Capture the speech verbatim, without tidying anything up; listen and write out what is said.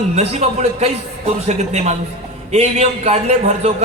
नशिबापुढे काहीच करू शकत नाही माणूस. ईव्हीएम काढले भरचौका.